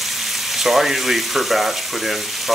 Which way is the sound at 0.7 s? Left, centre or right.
Centre.